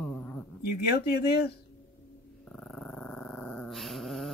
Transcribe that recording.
You guilty of this?